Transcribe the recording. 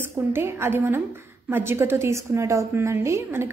తీసుకుంటే అది మనం మజ్జిగతో తీసుకున్నట్టు అవుతుందండి. మనకి.